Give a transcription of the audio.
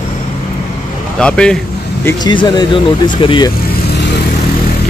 यहाँ पे एक चीज़ है ना जो नोटिस करी है।